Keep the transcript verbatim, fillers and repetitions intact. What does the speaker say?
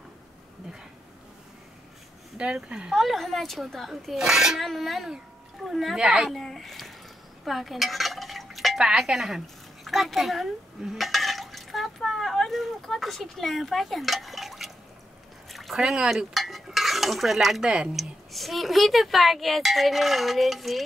देखा डर कहाँ अलि हमा छेउ त नानु नानु ना पाकेन पाकेन हम। पापा अहिले कति सिटी लाग्यो पाकेन? खडाङ अलिक उक्रो लाग्दा हेर्ने। सिमी त पाकेको छैन भनेपछि।